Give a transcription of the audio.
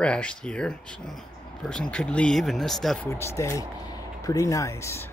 Trashed here, so a person could leave and this stuff would stay pretty nice.